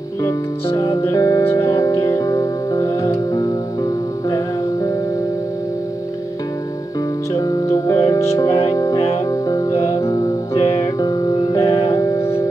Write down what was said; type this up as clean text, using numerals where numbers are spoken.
Look, it's all they're talking about. Took the words right out of their mouth.